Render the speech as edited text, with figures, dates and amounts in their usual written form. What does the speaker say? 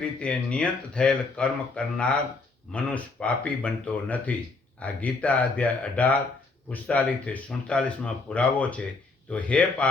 રીતે નિયત થયેલ કર્મ કરનાર મનુષ્ય પાપી બનતો નથી. આ ગીતા અધ્યાય 18, 45થી 47માં પુરાવો છે. તો હે.